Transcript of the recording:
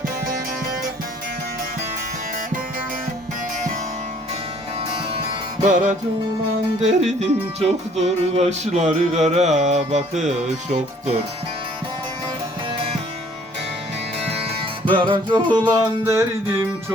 Karaca olan derdim çoktur, kaşları kara bakış oktur. Karaca olan derdim.